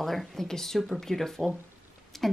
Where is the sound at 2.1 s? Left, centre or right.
Centre.